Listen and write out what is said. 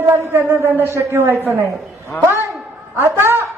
त्यांना त्यांना शक्य व्हायचं नाही, पण आता.